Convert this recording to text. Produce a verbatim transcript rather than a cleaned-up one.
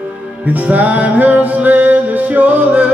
It's time her slid the shoulder.